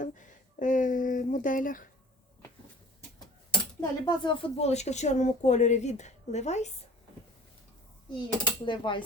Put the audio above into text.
моделях. Далі базова футболочка в чорному кольорі від Levi's. І Levi's.